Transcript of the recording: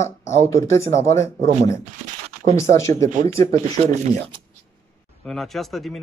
Autorității Navale Române. Comisar șef de poliție Petrișor Irimia. În această dimineață.